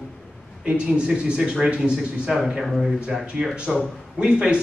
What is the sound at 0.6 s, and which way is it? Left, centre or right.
Speech, centre.